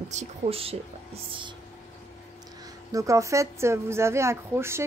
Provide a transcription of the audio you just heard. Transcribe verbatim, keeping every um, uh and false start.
Un petit crochet ici. Donc en fait, vous avez un crochet.